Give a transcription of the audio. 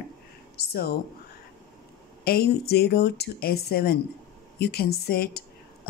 So A0 to A7, you can set.